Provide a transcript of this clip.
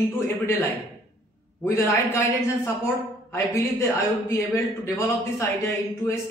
Into everyday life. With the right guidance and support, I believe that I would be able to develop this idea into a